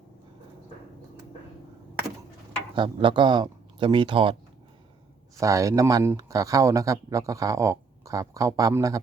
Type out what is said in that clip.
ครับแล้วก็จะมีถอด สายน้ำมันขาเข้านะครับ แล้วก็ขาออกขาเข้าปั๊มนะครับ